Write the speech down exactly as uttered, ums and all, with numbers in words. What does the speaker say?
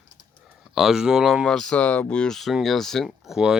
Ajda olan varsa buyursun gelsin. Kuvayi.